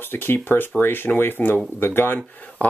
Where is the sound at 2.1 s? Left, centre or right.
Centre.